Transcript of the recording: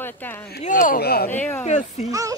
Voltál? Jó van, köszi.